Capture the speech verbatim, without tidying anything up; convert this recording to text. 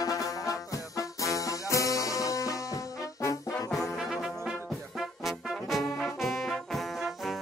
(no speech)